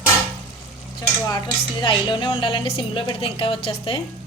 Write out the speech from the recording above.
చూడండి వాటర్ వస్తుంది. ఇది ఐలోనే ఉండాలండి, సిమ్లో పెడితే ఇంకా వచ్చేస్తాయి.